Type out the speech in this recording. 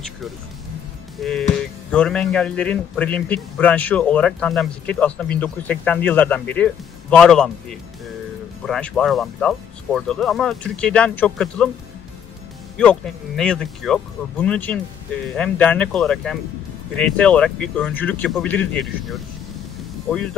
Çıkıyoruz. Görme engellilerin paralimpik branşı olarak tandem bisiklet aslında 1980'li yıllardan beri var olan bir branş, var olan bir dal, spor dalı. Ama Türkiye'den çok katılım yok, ne yazık ki yok. Bunun için hem dernek olarak hem bireysel olarak bir öncülük yapabiliriz diye düşünüyoruz. O yüzden